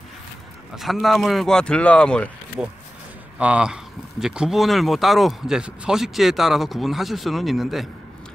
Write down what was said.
산나물과 들나물 뭐 이제 구분을 뭐 따로 이제 서식지에 따라서 구분하실 수는 있는데.